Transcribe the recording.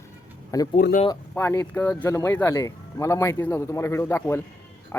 आणि पूर्ण पाणी इतकं जलमय झाले, मला माहितीच नव्हतं. तुम्हाला व्हिडिओ दाखवल.